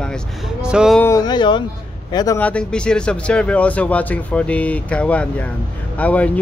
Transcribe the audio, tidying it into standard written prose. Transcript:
So ngayon, etong ating P-Series observer also watching for the Kawan yan. Our new